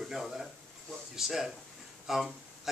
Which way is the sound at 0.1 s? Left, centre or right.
Centre.